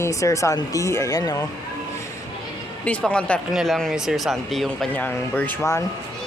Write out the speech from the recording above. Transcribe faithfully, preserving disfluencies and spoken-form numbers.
Sir Santi. Ayan oh. Please pa-contact niyo lang ni Sir Santi yung kanyang Burgman.